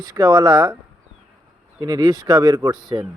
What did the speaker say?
রিস্কাওয়ালা তিনি রিস্কা বের করছেন।